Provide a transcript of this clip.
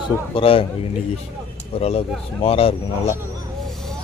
சூப்பராக இன்றைக்கி ஓரளவுக்கு சுமாராக இருக்கும் நல்லா.